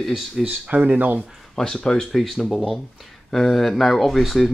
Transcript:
Is honing on, I suppose, piece number one. Now, obviously,